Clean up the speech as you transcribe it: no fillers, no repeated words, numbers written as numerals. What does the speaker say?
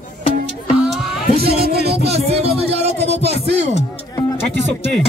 Vem geral com a mão pra cima, vem geral com a mão pra cima. Aqui só tem.